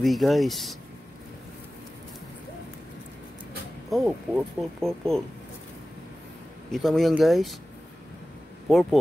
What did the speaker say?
Guys. Oh, purple, purple. Kita mo yan, guys? Purple.